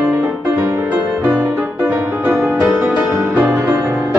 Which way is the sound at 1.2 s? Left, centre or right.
Right.